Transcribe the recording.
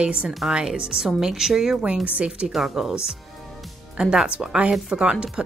Face and eyes, so make sure you're wearing safety goggles. And that's what I had forgotten to put.